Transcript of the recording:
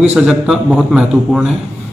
सजगता बहुत महत्वपूर्ण है।